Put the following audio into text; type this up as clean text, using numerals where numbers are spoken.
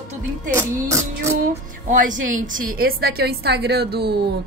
Tudo inteirinho. Ó, gente, esse daqui é o Instagram do